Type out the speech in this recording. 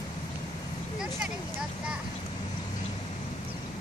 どっかで拾った。